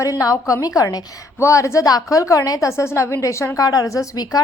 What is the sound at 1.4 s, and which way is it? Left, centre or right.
Speech, left.